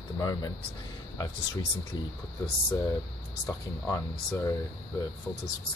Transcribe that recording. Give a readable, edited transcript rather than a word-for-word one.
At the moment, I've just recently put this stocking on, so the filter's